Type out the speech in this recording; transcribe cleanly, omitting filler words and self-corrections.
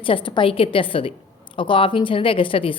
Chest పైకి ఎత్తేస్తుంది. ఒక half inch అనేది ఎక్స్ట్రా తీసుకో.